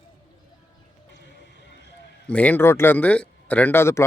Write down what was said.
Main ரோட்லேருந்து ரெண்டாவது plot.